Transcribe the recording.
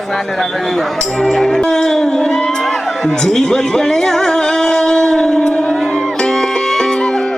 ಜೀವದ ಗೆಳೆಯ.